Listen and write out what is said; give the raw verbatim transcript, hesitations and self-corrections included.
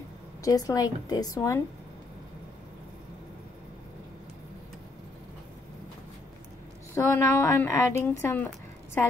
just like this one. So now I'm adding some